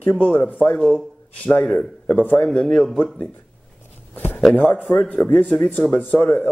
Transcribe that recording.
Kimball, Reb Feivel Schneider, Reb Ephraim Daniel Butnik. In Hartford, Rabbi Yosef Yitzchak Ben Sara.